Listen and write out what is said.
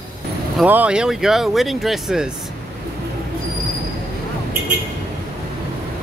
Oh, here we go, wedding dresses.